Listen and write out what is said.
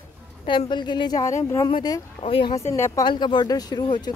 Temple के लिए जा रहे हैं ब्रह्मदेव, और यहाँ से नेपाल का बॉर्डर शुरू हो चुका।